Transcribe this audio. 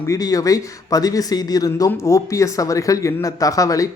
வீடியோவை பதிவு செய்திருந்தோம். ஓபிஎஸ் அவர்கள் என்ன தகவலை